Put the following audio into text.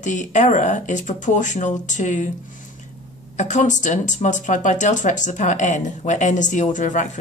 The error is proportional to a constant multiplied by delta x to the power n, where n is the order of accuracy.